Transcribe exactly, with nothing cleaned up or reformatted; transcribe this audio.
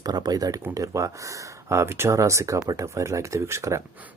ಬೈದಾಡಿಕೊಂಡಿರುವ ಆ ವಿಚಾರ ಸಿಕ್ಕಾಪಟ್ಟೆ ವೈರಲ್ ಆಗಿದೆ ವೀಕ್ಷಕರೇ.